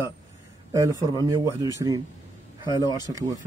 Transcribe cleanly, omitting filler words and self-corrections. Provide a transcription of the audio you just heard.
1421 حالة و10 الوفيات.